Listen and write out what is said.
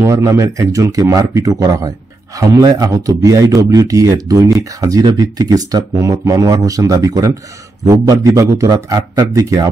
নামের একজনকে মারপিটও করা হয়। হামলায় আহত বিআইডব্লিউটিএ এর দৈনিক হাজিরা ভিত্তিক স্টাফ মোহাম্মদ মানোয়ার হোসেন দাবি করেন, রোববার দিবাগত রাত ৮টার দিকে।